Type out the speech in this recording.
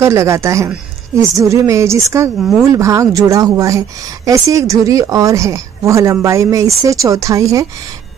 लगाता है। इस धुरी में जिसका मूल भाग जुड़ा हुआ है, ऐसी एक धुरी और है, वह लंबाई में इससे चौथाई है।